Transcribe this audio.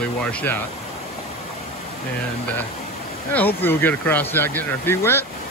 Wash out. And yeah, hopefully we'll get across without getting our feet wet.